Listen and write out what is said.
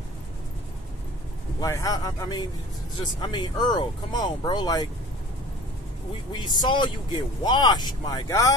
Like, how, I mean, Earl, come on, bro. Like, we saw you get washed, my guy.